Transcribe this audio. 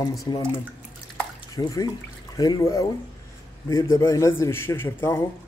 اللهم صل على النبي. شوفي حلو قوي. بيبدأ بقى ينزل الشرشة بتاعه.